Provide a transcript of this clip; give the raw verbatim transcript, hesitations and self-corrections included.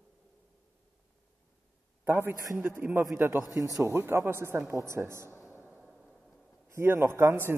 David findet immer wieder dorthin zurück, aber es ist ein Prozess. Hier noch ganz in